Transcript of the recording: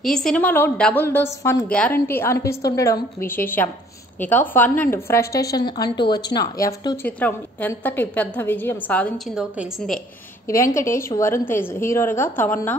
ఈ సినిమాలో double dose fun guarantee అనిపిస్తుండడం విశేషం. ఇక fun and frustration అంటూ వచ్చిన F2 చిత్రం ఎంతటి పెద్ద విజయం సాధించిందో తెలిసిందే. వెంకటేష్, వరుణ్ తేజ్ హీరోలుగా తమన్నా,